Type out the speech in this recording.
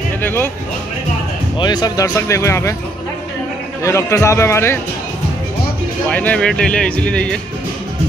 ये देखो, और ये सब दर्शक देखो यहाँ पे। ये डॉक्टर साहब है हमारे, भाई ने वेट ले लिया इजीली। देखिए।